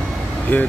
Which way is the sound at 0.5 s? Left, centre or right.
Left.